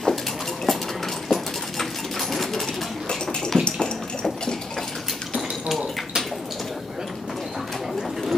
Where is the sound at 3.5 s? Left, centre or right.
Left.